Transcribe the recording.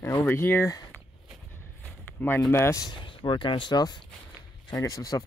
And over here, mind the mess, working on stuff, trying to get some stuff.